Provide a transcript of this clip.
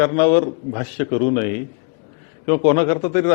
राजकारणावर भाष्य करू नये किंवा कोणाकरता तरी.